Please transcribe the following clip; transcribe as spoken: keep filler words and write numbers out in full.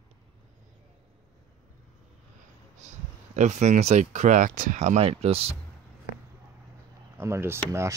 If things like cracked, I might just, I might just smash.